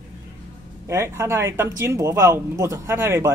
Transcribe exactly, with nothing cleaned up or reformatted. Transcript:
Đấy, H hai tám chín bổ vào một H hai bảy bảy.